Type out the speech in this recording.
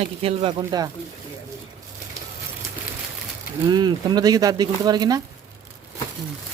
নাকি খেলবা কোনটা? তোমরা দেখি দাঁত দিয়ে খুলতে পারো কিনা।